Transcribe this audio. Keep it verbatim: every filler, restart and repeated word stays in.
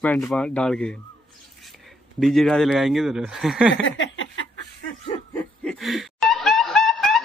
Pant डाल के DJ डाजे लगाएंगे इधर।